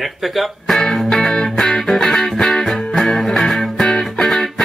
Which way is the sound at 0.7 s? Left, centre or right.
Centre.